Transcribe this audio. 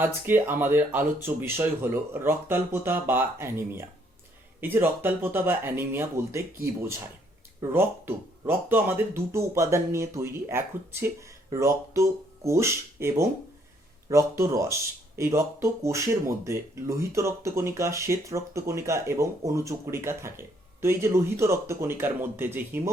আজকে আমাদের আলোচ্য বিষয় হলো রক্তাল্পতা বা অ্যানিমিয়া। এই যে রক্তাল্পতা বা অ্যানিমিয়া বলতে কি বোঝায়? রক্ত রক্ত আমাদের দুটো উপাদান নিয়ে তৈরি, এক হচ্ছে রক্ত কোষ এবং রক্তরস। এই রক্ত কোষের মধ্যে লোহিত রক্তকণিকা, শ্বেত রক্তকণিকা এবং অনুচক্রিকা থাকে। তো এই যে লোহিত রক্তকণিকার মধ্যে যে